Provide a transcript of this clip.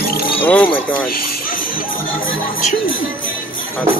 Oh my god.